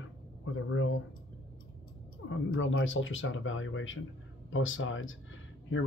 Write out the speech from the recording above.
With a real nice ultrasound evaluation, both sides. Here.